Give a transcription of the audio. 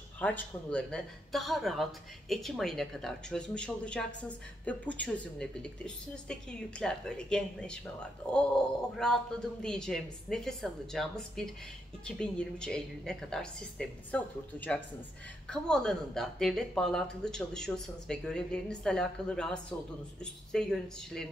Harç konularını daha rahat Ekim ayına kadar çözmüş olacaksınız ve bu çözümle birlikte üstünüzdeki yükler, böyle genleşme vardı. Oh, rahatladım diyeceğimiz, nefes alacağımız bir 2023 Eylül'üne kadar sisteminize oturtacaksınız. Kamu alanında devlet bağlantılı çalışıyorsanız ve görevlerinizle alakalı rahatsız olduğunuz üst düzey yöneticileriniz